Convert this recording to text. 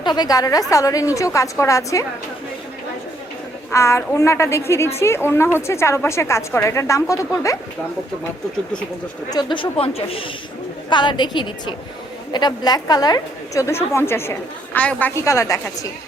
তবে গারারা সালোয়ারের নিচেও কাজ করা আছে। আর ওড়নাটা দেখিয়ে দিচ্ছি, ওড়না হচ্ছে চারপাশে কাজ করা। এটার দাম কত পড়বে? দাম পড়ছে মাত্র 1450 টাকা। 1450। কালার দেখিয়ে দিচ্ছি, এটা ব্ল্যাক কালার 1450-এ। আর বাকি কালার দেখাচ্ছি।